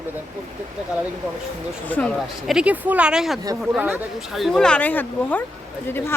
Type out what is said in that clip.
প্রত্যেকটা কালারই কিন্তু অনেক সুন্দর সুন্দর কালার আসছে। এটা কি ফুল 2.5 হাত বহর, তাই না? ফুল 2.5 হাত বহর। যদি